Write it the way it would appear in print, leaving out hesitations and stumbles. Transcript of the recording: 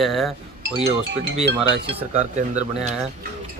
है और ये हॉस्पिटल भी हमारा इसी सरकार के अंदर बनया है।